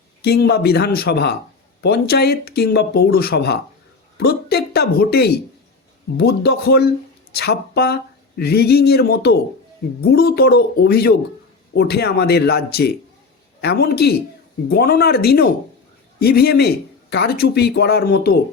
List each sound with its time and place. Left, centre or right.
0.2 s a man's voice: left